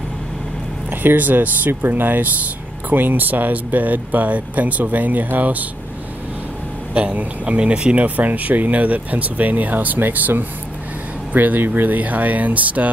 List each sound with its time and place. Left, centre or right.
1.0 s speech: right
7.2 s speech: right